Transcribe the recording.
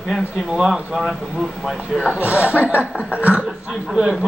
Pants came along, so I don't have to move from my chair. Chief.